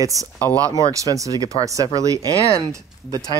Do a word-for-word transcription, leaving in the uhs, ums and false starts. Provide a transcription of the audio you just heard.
It's a lot more expensive to get parts separately, and the time.